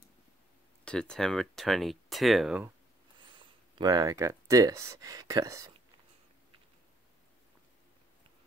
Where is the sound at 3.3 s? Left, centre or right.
Centre.